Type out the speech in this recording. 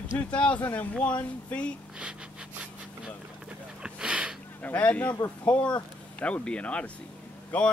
2,001 feet. Pad number 4. That would be an odyssey. Going.